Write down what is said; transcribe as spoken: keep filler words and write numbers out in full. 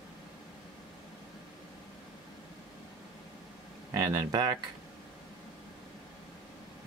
And then back.